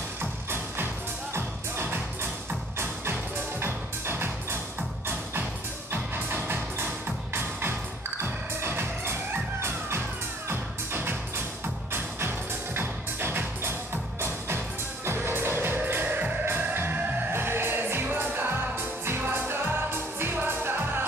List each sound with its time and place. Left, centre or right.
1.3 s music: right
5.9 s music: right
8.2 s music: right
12.7 s music: right
15.0 s music: right